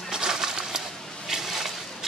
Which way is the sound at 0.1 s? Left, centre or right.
Centre.